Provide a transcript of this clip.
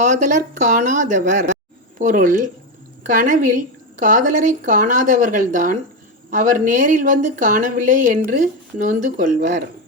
காதலர் காணாதவர். பொருள்: கனவில் காதலரைக் காணாதவர்கள்தான் அவர் நேரில் வந்து காணவில்லை என்று நொந்து கொள்வர்.